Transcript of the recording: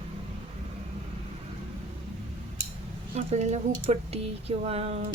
आपल्याला हुकपट्टी किंवा.